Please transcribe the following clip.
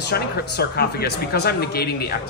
Shining Sarcophagus, because I'm negating the active.